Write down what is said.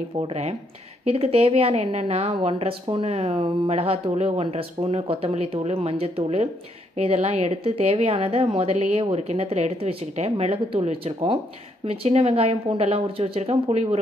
போடுறேன். இதுக்கு தேவையான என்னென்னா 1.5 ஸ்பூனு மிளகாத்தூள், 1.5 ஸ்பூனு கொத்தமல்லி தூள், மஞ்சத்தூள், இதெல்லாம் எடுத்து தேவையானதை முதல்லையே ஒரு கிண்ணத்தில் எடுத்து வச்சுக்கிட்டேன். மிளகுத்தூள் வச்சுருக்கோம். சின்ன வெங்காயம் பூண்டெல்லாம் உரித்து வச்சுருக்கேன். புளி ஊற.